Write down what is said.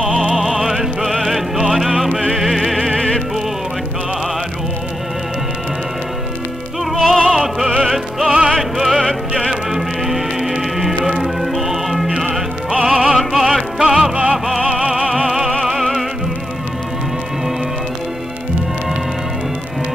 Je donnerai pour cadeau 35 pierreries, quand viendra ma caravane.